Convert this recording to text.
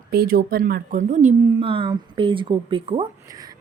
Page open ಮಾಡಿಕೊಂಡು ನಿಮ್ಮ ಪೇಜ್ಗೆ ಹೋಗಬೇಕು.